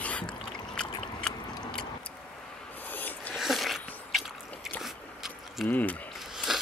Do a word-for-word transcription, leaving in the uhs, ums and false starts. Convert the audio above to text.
嗯。